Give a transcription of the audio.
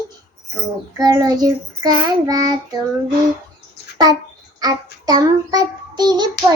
പൂക്കളൊരുക്കാൻ വാ തുമ്പി. അത്തം പത്തിന്.